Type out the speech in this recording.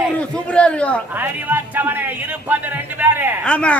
சூப்பரா இருக்கும். அறிவாற்றவனே, இருப்பது ரெண்டு பேரு. ஆமா.